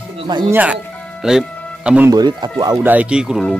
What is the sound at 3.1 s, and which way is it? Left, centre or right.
Speech, centre.